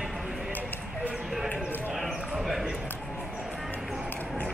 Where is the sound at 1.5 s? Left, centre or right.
Centre.